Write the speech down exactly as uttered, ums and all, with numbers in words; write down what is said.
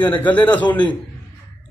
نے گلے نہ سننی۔